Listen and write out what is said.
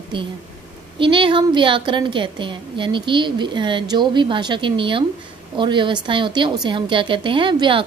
होती हैं। इन्हें हम व्याकरण कहते हैं, यानी कि जो भी भाषा के नियम और व्यवस्थाएं होती हैं उसे हम क्या कहते हैं? व्याकरण।